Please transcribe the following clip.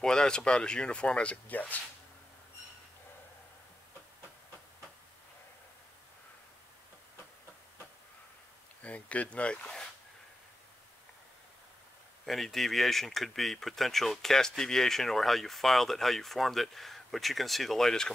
Boy, that's about as uniform as it gets. And good night. Any deviation could be potential cast deviation or how you filed it, how you formed it, but you can see the light is